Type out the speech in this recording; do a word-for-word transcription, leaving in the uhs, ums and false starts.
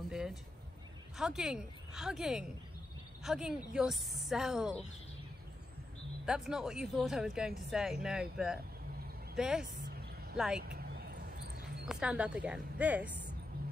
Hugging, hugging, hugging yourself. That's not what you thought I was going to say, no, but this, like, I'll stand up again. This.